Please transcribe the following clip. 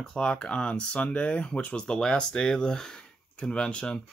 O'clock on Sunday, which was the last day of the convention.